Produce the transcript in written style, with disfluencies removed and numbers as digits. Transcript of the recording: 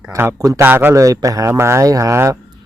ครับ คุณตาก็เลยไปหาไม้หา